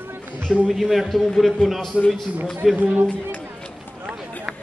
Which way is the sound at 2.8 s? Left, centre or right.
Right.